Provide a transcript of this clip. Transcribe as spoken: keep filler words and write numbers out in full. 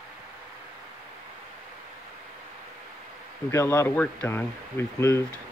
We've got a lot of work done. We've moved